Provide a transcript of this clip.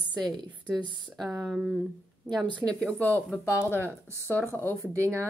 Safe. Dus ja, misschien heb je ook wel bepaalde zorgen over dingen.